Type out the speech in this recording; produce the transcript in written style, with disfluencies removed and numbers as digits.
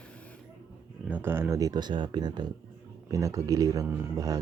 Nakaano dito sa pinakagilirang bahagi.